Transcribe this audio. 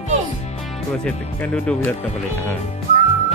Kalau saya tekan dua-dua jatuh balik. Ha.